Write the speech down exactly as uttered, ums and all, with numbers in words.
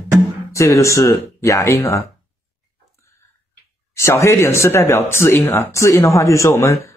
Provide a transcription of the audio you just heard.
这个就是牙音啊。小黑点是代表字音啊，字音的话就是说我们。